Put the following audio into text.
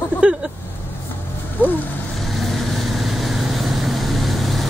Whoa.